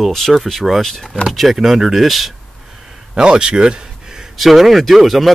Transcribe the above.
Little surface rust. I was checking under this. That looks good. So what I'm going to do is I'm not